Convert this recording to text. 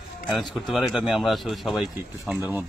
Arrange করতে পারে, এটা নিয়ে আমরা আসলে সবাইকে একটু সন্দেহের মধ্যে।